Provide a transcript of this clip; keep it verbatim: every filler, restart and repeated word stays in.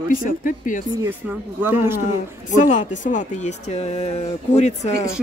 пятьдесят, капец. Интересно. Главное, так, чтобы... Салаты, салаты есть. Курица.